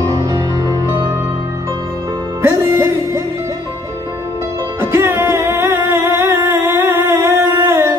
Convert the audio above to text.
Heri. Again.